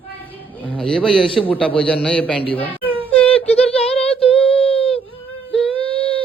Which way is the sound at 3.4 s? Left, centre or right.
Left.